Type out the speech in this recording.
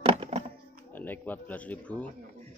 NX 14000.